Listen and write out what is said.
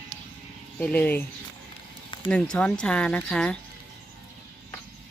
ไปเลย1ช้อนชานะคะ